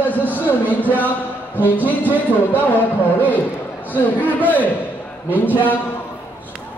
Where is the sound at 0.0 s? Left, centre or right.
Left.